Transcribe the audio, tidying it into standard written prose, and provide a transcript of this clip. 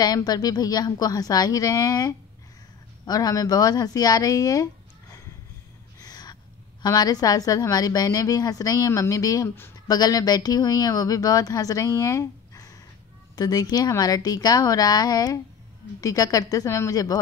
Time पर भी भैया हमको हंसा ही रहे हैं और हमें बहुत हंसी आ रही है। हमारे साथ साथ हमारी बहनें भी हंस रही हैं, मम्मी भी बगल में बैठी हुई हैं, वो भी बहुत हंस रही हैं। तो देखिए हमारा टीका हो रहा है। टीका करते समय मुझे बहुत।